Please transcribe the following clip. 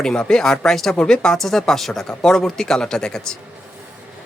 মাপে, আর প্রাইসটা পড়বে 5500 টাকা। পরবর্তী কালারটা দেখাচ্ছি।